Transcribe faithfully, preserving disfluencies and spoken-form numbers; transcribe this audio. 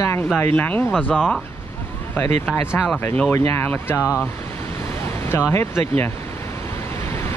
Đang đầy nắng và gió. Vậy thì tại sao là phải ngồi nhà mà chờ chờ hết dịch nhỉ?